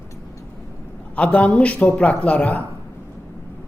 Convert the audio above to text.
Adanmış topraklara.